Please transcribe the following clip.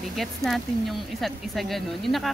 Gets natin yung isa't isa ganun. Yung.